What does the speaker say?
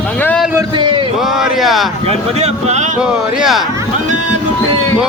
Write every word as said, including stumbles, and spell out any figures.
Mangalmurti Morya. Ganpati Bappa Morya. Mangalmurti.